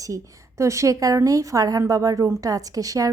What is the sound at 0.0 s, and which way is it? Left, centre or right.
A woman's voice, right.